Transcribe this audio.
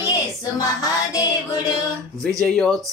యేసు మహాదేవుడు. విజయోత్సవ.